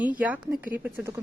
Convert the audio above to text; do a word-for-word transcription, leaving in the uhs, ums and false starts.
Ніяк не кріпиться до.